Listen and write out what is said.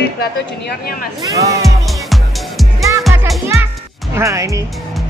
Batu juniornya, Mas. Nah, gak ada hias. Nah, ini.